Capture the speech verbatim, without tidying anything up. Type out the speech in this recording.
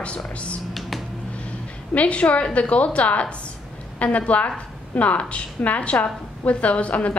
Source. Make sure the gold dots and the black notch match up with those on the back.